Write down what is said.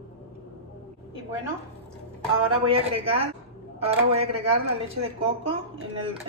Y bueno, ahora voy a agregar la leche de coco en